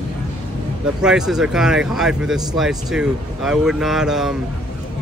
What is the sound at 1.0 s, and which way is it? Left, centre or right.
Speech, centre.